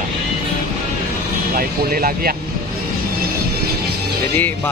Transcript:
Mulai pulih lagi ya. Jadi.